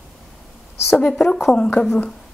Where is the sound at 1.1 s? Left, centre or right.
Centre.